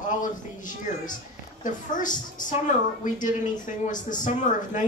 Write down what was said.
All of these years. The first summer we did anything was the summer of